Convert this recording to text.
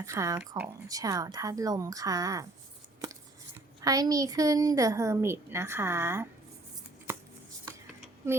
นะคะของชาวธาตุลมค่ะ ไพ่มีขึ้น The Hermit นะคะ มี